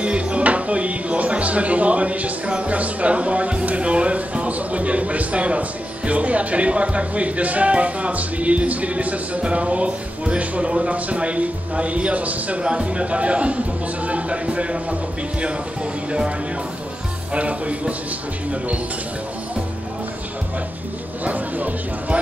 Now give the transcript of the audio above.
To na to jídlo, tak jsme domluvení, že zkrátka stravování bude dole v hospodě, v restauraci. Jo? Čili pak takových 10-15 lidí, vždycky, kdyby se sebralo, odešlo dole, tam se nají a zase se vrátíme tady a to posezení tady bude jenom na to pití a na to povídání, a na to, ale na to jídlo si skočíme dolů. Teda, jo.